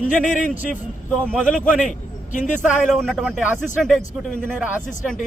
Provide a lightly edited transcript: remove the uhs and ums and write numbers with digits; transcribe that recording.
engineering చీఫ్తో మొదలుకొని కింది స్థాయిలో ఉన్నటువంటి assistant executive engineer, assistant